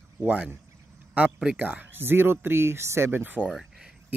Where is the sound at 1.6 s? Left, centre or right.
Right.